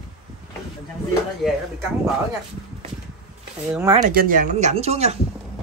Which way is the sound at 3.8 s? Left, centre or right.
Centre.